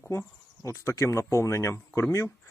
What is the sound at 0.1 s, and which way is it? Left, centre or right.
Speech, left.